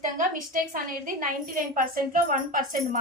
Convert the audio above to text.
ఖచ్చితంగా మిస్టేక్స్ అనేది 99%లో 1%.